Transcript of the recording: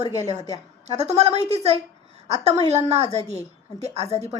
गेल्या होत्या. आता तुम्हाला माहितीच आहे, आता महिलांना आझादी आहे आणि ती आझादी पण.